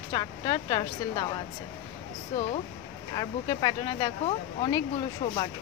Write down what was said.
চারটা টার্সেল দেওয়া আছে। সো আর বুকের প্যাটার্নে দেখো অনেকগুলো শো বাটন।